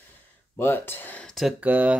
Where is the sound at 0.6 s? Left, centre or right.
Left.